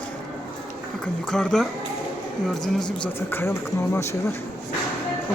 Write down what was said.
Bakın yukarıda gördüğünüz gibi zaten kayalık normal şeyler.